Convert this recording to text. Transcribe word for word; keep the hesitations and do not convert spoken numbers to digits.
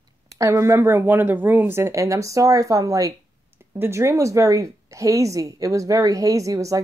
I remember in one of the rooms, and, and I'm sorry if I'm like, the dream was very hazy. It was very hazy. It was like